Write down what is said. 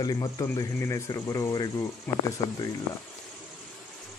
ಮತ್ತೊಂದು ಹೆಣ್ಣಿನ ಹೆಸರು ಬರುವವರೆಗೂ ಮತ್ತೆ ಸದ್ದು ಇಲ್ಲ.